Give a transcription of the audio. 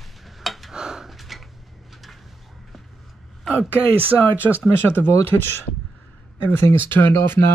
Okay, so I just measured the voltage. Everything is turned off now.